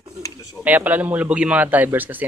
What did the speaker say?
Kaya pala lumulubog yung mga divers kasi.